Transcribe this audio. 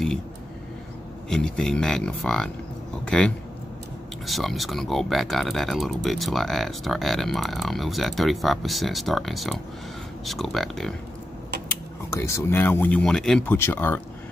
Anything magnified. Okay, so I'm just gonna go back out of that a little bit till I start adding my it was at 35% starting, so just go back there. Okay, so now when you want to input your art,